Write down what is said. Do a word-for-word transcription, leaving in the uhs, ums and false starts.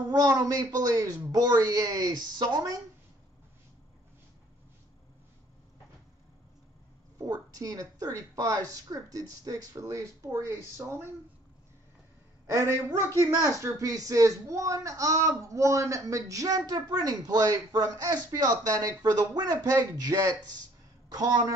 Toronto Maple Leafs, Borje Salming. fourteen of thirty-five scripted sticks for the Leafs, Borje Salming. And a rookie masterpieces, one of one magenta printing plate from S P Authentic for the Winnipeg Jets, Connor.